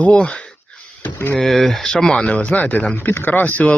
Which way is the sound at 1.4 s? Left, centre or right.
Centre.